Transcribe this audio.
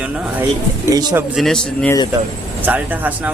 জন্য এইসব জিনিস নিয়ে যেতে হবে। চালটা হাসনা।